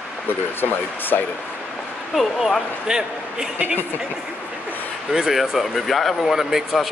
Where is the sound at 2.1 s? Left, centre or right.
Centre.